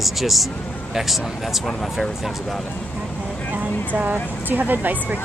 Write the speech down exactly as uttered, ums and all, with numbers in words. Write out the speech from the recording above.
It's just excellent. That's one of my favorite things about it. And uh, do you have advice for